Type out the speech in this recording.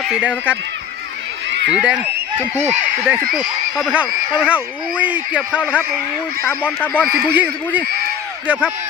สีแดงสกัด สีแดงชมพูสีแดงชมพูเข้าไปเข้าเข้าไปเข้าอุ้ยเกือบเข้าแล้วครับอุ้ยตามบอลตามบอลสีชมพูยิงสีชมพูยิงเกือบครับ